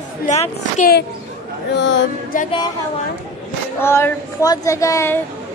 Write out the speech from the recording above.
Snacks के जगह है वहाँ और बहुत जगह है।